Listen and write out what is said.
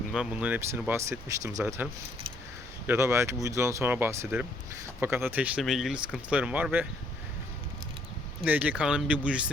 Ben bunların hepsini bahsetmiştim zaten. Ya da belki bu videodan sonra bahsederim. Fakat ateşleme ilgili sıkıntılarım var ve NGK'nın bir bujisini